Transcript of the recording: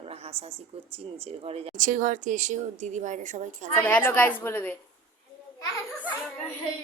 আমরা হাসাহাসি করছি নিচের ঘরে। নিচের ঘরেতে এসেও দিদি ভাইরা সবাই খেলা। হ্যালো গাইস বলে দে।